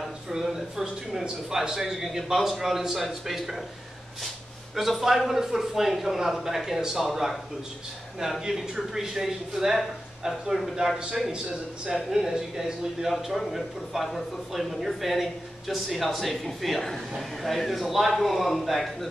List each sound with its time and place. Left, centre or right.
0.3 s speech: centre
4.7 s speech: centre